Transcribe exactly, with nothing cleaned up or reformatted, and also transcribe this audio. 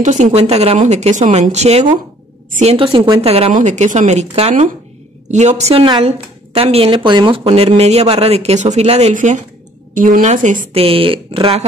ciento cincuenta gramos de queso manchego, ciento cincuenta gramos de queso americano y opcional también le podemos poner media barra de queso Filadelfia y unas este, rajas.